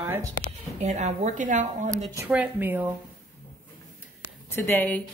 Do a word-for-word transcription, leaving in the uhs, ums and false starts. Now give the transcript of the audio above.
And I'm working out on the treadmill today.